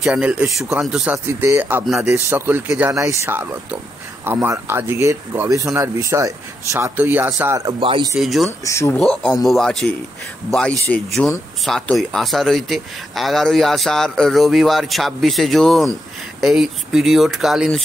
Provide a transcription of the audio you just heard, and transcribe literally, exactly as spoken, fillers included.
Channel Sukanta শাস্ত্রীতে আপনাদের সকলকে জানাই স্বাগতম। আমার আজকের গবেষণার বিষয় সাতই আষাঢ় বাইশে জুন শুভ অম্বুবাচী। বাইশে জুন সাতই আষাঢ় হইতে এগারোই আষাঢ় রবিবার ছাব্বিশে জুন, এই পিরিয়ডকালীন।